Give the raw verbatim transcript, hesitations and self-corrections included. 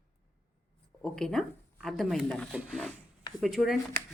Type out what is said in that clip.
ఓకేనా? అర్థమైంది అనుకుంటున్నాను. ఇప్పుడు చూడండి.